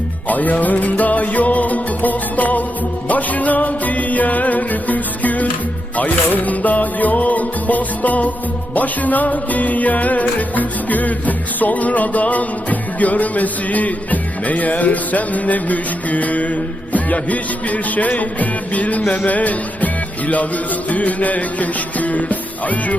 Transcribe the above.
Ayağında yok postal, başına giyer püskül. Ayağında yok postal, başına giyer püskül. Sonradan görmesi meğersem ne müşkül. Ya hiçbir şey bilmemek, pilav üstüne keşkül. Acı.